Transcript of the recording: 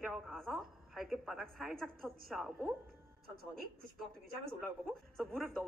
내려가서 발끝바닥 살짝 터치하고 천천히 90도 각도 유지하면서 올라올 거고, 그래서 무릎 너무